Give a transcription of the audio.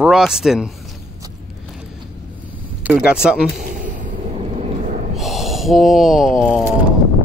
Rustin. We got something. Oh.